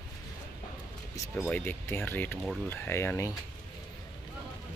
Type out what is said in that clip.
इस पे भाई देखते हैं रेट मॉडल है या नहीं।